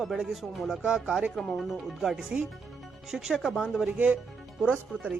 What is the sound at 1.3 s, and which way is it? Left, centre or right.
Speech, centre.